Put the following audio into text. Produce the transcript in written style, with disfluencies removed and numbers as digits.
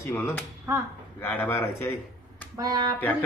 म्हणून. हा. गाड्या भरायच्या आहे. बाया. ट्रॅक्टर.